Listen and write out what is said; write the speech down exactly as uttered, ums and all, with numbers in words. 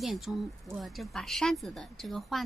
点钟，我这把扇子的这个画。